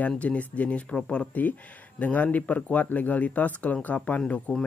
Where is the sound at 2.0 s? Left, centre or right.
Left.